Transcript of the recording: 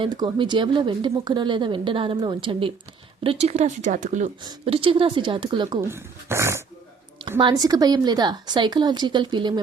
మీ జేబులో వెండి ముక్కను లేదా వెండి నాణెంను ఉంచండి. వృశ్చిక రాశి జాతకులు. వృశ్చిక రాశి జాతకులకు మానసిక భయం లేదా సైకలాజికల్ ఫీలింగ్.